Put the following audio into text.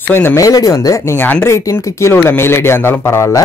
So இந்த mail ID வந்து நீங்கள் அண்டர் 18க்கு கீழே உள்ள மெயில் ஐடியா இருந்தாலும் பரவாயில்ல.